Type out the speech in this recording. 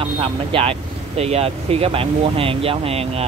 Âm thầm nó chạy. Thì khi các bạn mua hàng, giao hàng.